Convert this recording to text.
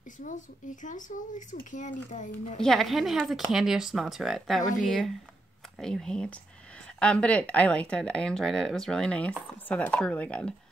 It kind of smells like some candy that you know. Yeah, it kind of has a candy-ish smell to it. That would be that you hate. But I liked it. I enjoyed it. It was really nice. So that's really good.